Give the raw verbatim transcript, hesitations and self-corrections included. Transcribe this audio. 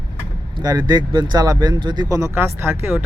গাড়ি দেখবেন, চালাবেন, যদি কোনো কাজ থাকে ওটা।